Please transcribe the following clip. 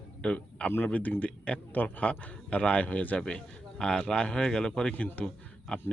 আপনার বিরুদ্ধে কিন্তু একতরফা রায় হয়ে যাবে। আর রায় হয়ে গেলে পরে কিন্তু আপনি।